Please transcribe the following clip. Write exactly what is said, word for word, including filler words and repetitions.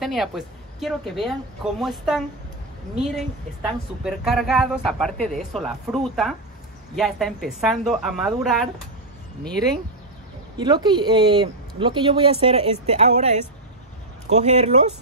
Tenía, pues quiero que vean cómo están. Miren, están súper cargados. Aparte de eso, la fruta ya está empezando a madurar. Miren. Y lo que, eh, lo que yo voy a hacer este, ahora es cogerlos.